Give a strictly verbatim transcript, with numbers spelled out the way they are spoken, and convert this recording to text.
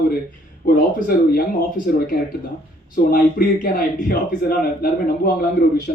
ஒரு ஒரு ஆஃபீஸர், ஒரு யங் ஆஃபீஸரோட கேரக்டர் தான். ஸோ நான் இப்படி இருக்கேன், நான் இப்படி ஆஃபீஸராக எல்லாருமே நம்புவாங்களாங்கிற ஒரு விஷயம்.